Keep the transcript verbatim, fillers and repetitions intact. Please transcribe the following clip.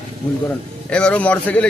ভুল করেন। এবার ও মোটরসাইকেলে।